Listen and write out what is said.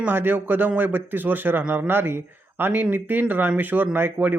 महादेव कदम वय 32 वर्ष राहणार नारी आणि नितीन रामेश्वर नाईकवाडी.